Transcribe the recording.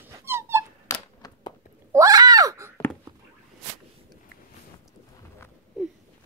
Wow!